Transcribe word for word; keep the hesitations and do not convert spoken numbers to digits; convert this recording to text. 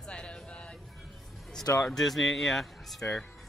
Outside of uh, Star Disney, yeah, that's fair.